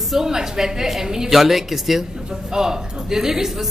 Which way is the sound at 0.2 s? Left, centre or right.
Centre.